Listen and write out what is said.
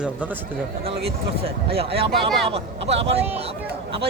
যাও, দাদার সাথে যাও। দাদা ঈদ করছে। আয়া আয়া, আবার আবার আবার আবার আবার আবার।